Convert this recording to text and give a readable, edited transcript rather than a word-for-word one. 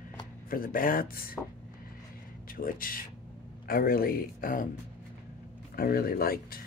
for the bats, to which I really liked.